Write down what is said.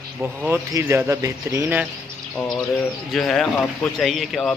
बहुत ही ज़्यादा बेहतरीन है। और जो है आपको चाहिए कि आप।